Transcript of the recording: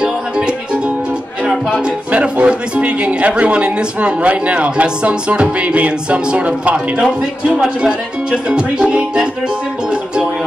We all have babies in our pockets. Metaphorically speaking, everyone in this room right now has some sort of baby in some sort of pocket. Don't think too much about it. Just appreciate that there's symbolism going on.